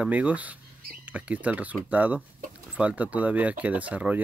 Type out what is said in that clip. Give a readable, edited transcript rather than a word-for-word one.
Amigos, aquí está el resultado. Falta todavía que desarrolle.